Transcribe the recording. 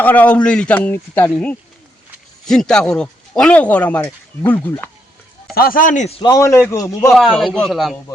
করে অবলই লিতাম নি কিতা নি? চিন্তা করো, অনো কর আমারে গুলগুলা। চাচা নি, আসসালামু আলাইকুম। ওয়ালাইকুম সালাম।